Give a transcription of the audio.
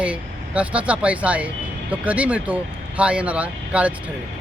आहे, कष्टाचा पैसा आहे, तो कधी मिळतो हा येणारा काळच ठरवेल.